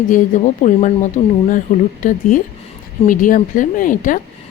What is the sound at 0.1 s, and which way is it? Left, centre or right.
Speech, left.